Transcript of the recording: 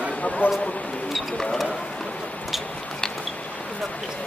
3번 코트.